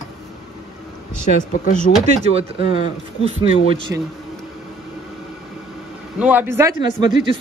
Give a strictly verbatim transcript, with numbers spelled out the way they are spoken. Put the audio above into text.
Сейчас покажу. Вот эти вот э, вкусные очень. Ну, обязательно смотрите.